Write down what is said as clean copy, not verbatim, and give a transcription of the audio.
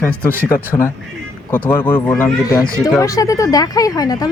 তো শেখাচ্ছ না, কতবার করে বললাম যে ড্যান্স শেখাও। তোমার সাথে তো দেখাই হয় না, তাহলে।